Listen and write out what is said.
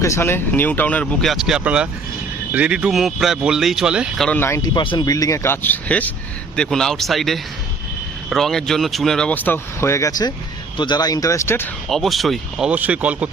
লোকেশানে নিউ টাউনের বুকে আজকে আপনারা ready to move প্রায় বললেই চলে, কারণ 90% বিল্ডিংয়ের কাজ শেষ। দেখুন, আউটসাইডে রঙের জন্য চুনের ব্যবস্থাও হয়ে গেছে। তো যারা ইন্টারেস্টেড অবশ্যই অবশ্যই কল করতে।